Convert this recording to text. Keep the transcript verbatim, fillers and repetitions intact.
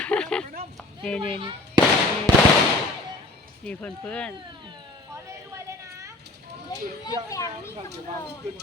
นี่นี่นี่ นี่เพื่อนเพื่อน ขอรวยๆเลยนะ